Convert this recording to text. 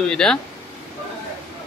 এটা।